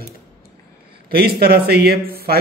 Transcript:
तो इस तरह से ये 5।